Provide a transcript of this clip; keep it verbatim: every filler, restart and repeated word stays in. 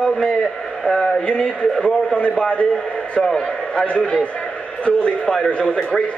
Told me uh, you need to work on the body, so I do this. Two elite fighters. It was a great.